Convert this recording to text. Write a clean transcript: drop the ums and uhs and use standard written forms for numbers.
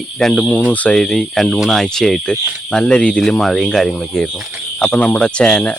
2-3 ദിവസമായിട്ട്, 2-3 ആഴ്ചയായിട്ട് നല്ല രീതിയിൽ മഴയും കാര്യങ്ങളൊക്കെ ആയിരുന്നു. അപ്പം നമ്മുടെ ചേന